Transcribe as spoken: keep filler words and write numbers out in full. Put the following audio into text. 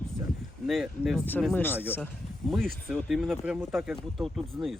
Не, не, Ну, це не знаю. Мышца. Мышцы, от именно прямо так, як будто тут знизу.